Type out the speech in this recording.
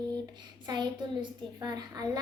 Sayyidul Istighfar.